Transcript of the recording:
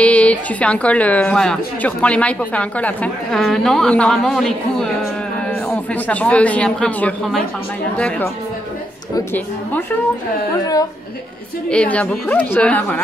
Et tu fais un col, Voilà. Tu reprends les mailles pour faire un col après? Non, apparemment on les coud, on fait sa bande et après on reprend maille par maille. D'accord. Ok. Bonjour. Bonjour. Eh bien, bon courage. Voilà.